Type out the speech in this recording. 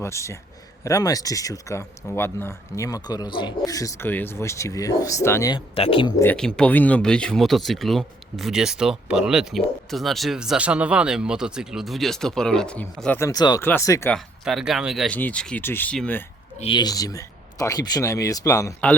Zobaczcie, rama jest czyściutka, ładna, nie ma korozji. Wszystko jest właściwie w stanie takim, w jakim powinno być w motocyklu dwudziestoparoletnim. To znaczy w zaszanowanym motocyklu dwudziestoparoletnim. A zatem co? Klasyka. Targamy gaźniczki, czyścimy i jeździmy. Taki przynajmniej jest plan. Ale